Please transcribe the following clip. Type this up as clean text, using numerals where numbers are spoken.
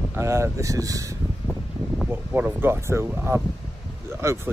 This is what I've got, so hopefully.